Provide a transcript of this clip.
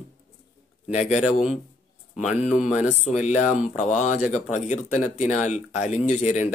നഗരവും മണ്ണും മനസ്സുമെല്ലാം പ്രവാചക പ്രകീർത്തനത്തിനാൽ അലിഞ്ഞു ചേരേണ്ട.